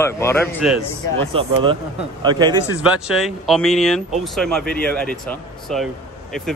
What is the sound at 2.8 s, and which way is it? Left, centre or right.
Speech, centre.